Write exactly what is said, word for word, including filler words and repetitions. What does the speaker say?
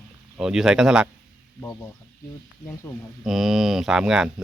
โอ้อยู่ใส่กันทะลัก บ่บ่ครับอยู่ยังสูงครับ อืมสามงาน